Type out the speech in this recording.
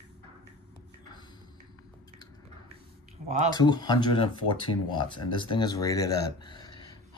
Wow. 214 watts. And this thing is rated at